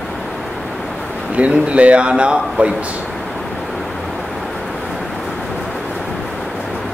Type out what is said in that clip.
Lindleyana white.